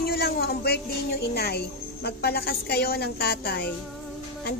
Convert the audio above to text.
Nyo lang ho ang birthday nyo, inay. Magpalakas kayo ng tatay.